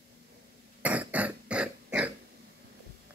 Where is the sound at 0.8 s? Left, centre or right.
Centre.